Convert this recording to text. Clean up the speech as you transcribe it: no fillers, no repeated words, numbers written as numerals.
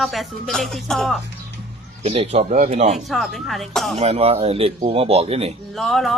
980เป็นเลขที่ชอบ เป็นเลขชอบเด้อพี่น้อง เลขชอบเลยค่ะเลขชอบ แม่นว่าเลขปูมาบอกด้วยนี่ ล้อล้อ